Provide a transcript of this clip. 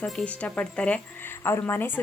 ಇಷ್ಟಪಡ್ತಾರೆ. ಅವ್ರ ಮನೆ.